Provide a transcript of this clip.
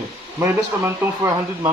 May less pa man tong 400 man.